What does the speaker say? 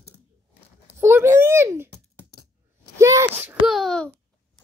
4 million! Yes, go!